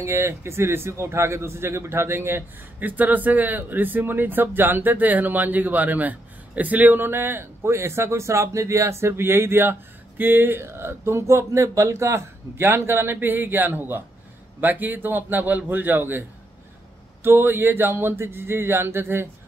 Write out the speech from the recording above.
किसी ऋषि को उठा के दूसरी जगह बिठा देंगे। इस तरह से ऋषि मुनि सब जानते थे हनुमान जी के बारे में, इसलिए उन्होंने कोई ऐसा कोई श्राप नहीं दिया, सिर्फ यही दिया कि तुमको अपने बल का ज्ञान कराने पे ही ज्ञान होगा, बाकी तुम अपना बल भूल जाओगे। तो ये जामवंत जी जानते थे।